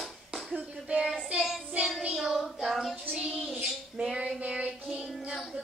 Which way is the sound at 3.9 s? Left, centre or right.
Centre.